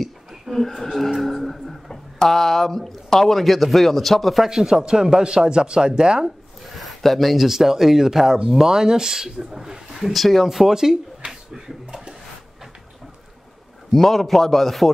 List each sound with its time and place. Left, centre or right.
0.0 s a sound: centre
1.2 s music: centre
1.9 s speech: centre
4.5 s speech: centre
6.8 s speech: centre
10.1 s speech: centre
13.9 s speech: centre